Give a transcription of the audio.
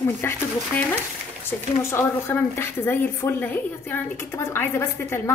من تحت الرخامه، شايفين ما شاء الله الرخامه من تحت زي الفل اهي، يعني كنت بتبقى عايزه بس تلمع.